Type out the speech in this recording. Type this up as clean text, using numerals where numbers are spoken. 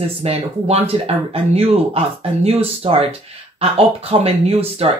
Businessman who wanted a new start, an upcoming new start.